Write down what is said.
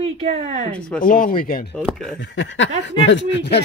Weekend. A long weekend. Okay. That's next weekend.